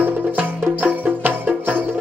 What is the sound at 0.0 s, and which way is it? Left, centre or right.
Music, right.